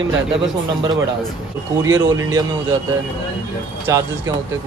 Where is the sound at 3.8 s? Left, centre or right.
Centre.